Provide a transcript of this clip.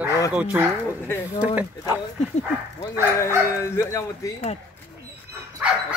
Cô chú. Rồi. Mỗi người dựa nhau một tí.